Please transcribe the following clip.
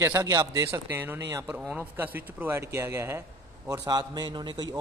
जैसा कि आप देख सकते हैं इन्होंने यहाँ पर ऑन ऑफ का स्विच प्रोवाइड किया गया है और साथ में इन्होंने कोई।